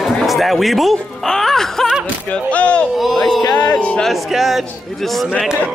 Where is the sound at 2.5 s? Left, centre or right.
Left.